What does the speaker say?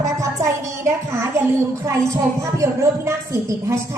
ประทับใจนี้นะคะ อย่าลืมใครชมภาพยนตร์เรื่องพี่นาคสี่ติดแฮชแท็